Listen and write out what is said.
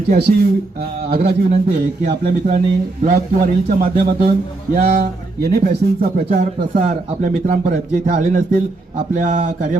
अशी आग्रहाची विनंती आहे की आपल्या मित्रांनी ब्लॉग किंवा रीलच्या माध्यमातून या एनए फॅशनचा प्रचार प्रसार आपल्या मित्रांपर्यंत, जे इथे आले नसतील आपल्या कार्य.